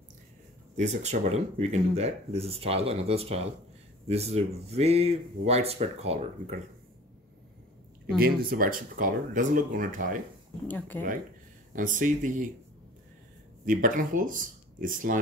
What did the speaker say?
This extra button, we can do that. This is style, another style. This is a very widespread collar. You can, again, this is a widespread collar. It doesn't look on a tie. Okay. Right? And see the buttonholes is